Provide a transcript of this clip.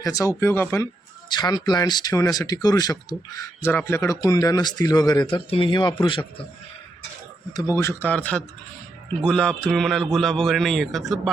ह्याचा उपयोग आपण छान प्लांट्स ठेवण्यासाठी करू शकतो. जर आपल्याकडं कुंड्या नसतील वगैरे तर तुम्ही हे वापरू शकता. इथं बघू शकता, अर्थात गुलाब, तुम्ही म्हणाल गुलाब वगैरे नाही आहे का, तर.